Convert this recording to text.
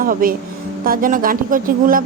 হবে। তার জন্য গাঁঠি কচুগুলা।